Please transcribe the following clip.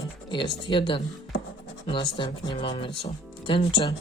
Jest jeden. Następnie mamy co? Tęczę.